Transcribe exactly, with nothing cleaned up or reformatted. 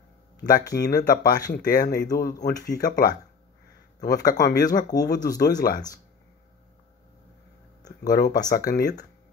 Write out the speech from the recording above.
da quina da parte interna aí do, onde fica a placa. Então vai ficar com a mesma curva dos dois lados. Agora eu vou passar a caneta.